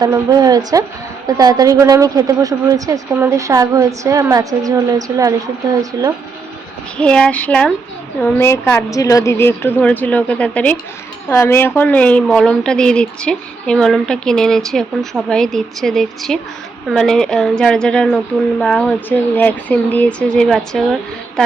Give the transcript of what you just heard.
97 হয়েছে। তো তাড়াতাড়ি করে আমি খেতে বসে পড়েছি। আজকে আমাদের শাক হয়েছে, মাছের ঝোল হয়েছিল, আলু সিদ্ধ হয়েছিল। খেয়ে আসলাম। মেয়ে কাঁদছিল, দিদি একটু ধরেছিল ওকে তাড়াতাড়ি। তো আমি এখন এই মলমটা দিয়ে দিচ্ছি। এই মলমটা কিনে এনেছি, এখন সবাই দিচ্ছে দেখছি। মানে যারা যারা নতুন মা হচ্ছে, ভ্যাকসিন দিয়েছে যে বাচ্চাগুলো।